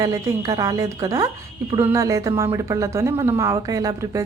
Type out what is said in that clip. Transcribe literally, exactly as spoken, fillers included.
అయితే ఇంకా రాలేదు కదా. ఇప్పుడున్న లేత మామిడి పళ్ళతోనే మనం ఆవకాయ ఎలా ప్రిపేర్.